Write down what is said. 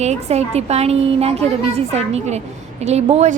એક સાઈડથી પાણી નાખીએ તો બીજી સાઈડ નીકળે, એટલે એ બહુ જ.